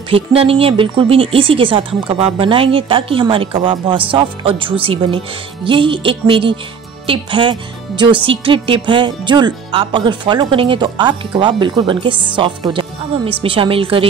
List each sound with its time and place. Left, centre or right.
0.1 s speech: centre